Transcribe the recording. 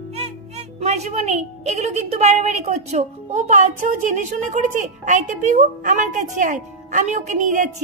মাসিমণি, এগুলো কিন্তু বাড়াবাড়ি করছো। ও বাচ্চা, ও জেনে শুনে করেছে। আয় তো পিহু, আমার কাছে আয়, আমি ওকে নিয়ে যাচ্ছি।